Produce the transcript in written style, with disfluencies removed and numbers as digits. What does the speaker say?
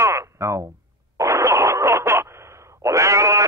Já. Og þegar það